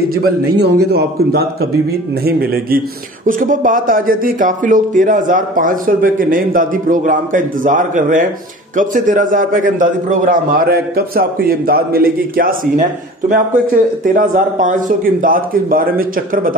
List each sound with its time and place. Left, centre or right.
0.6 s a man's voice: right
14.0 s a man's voice: right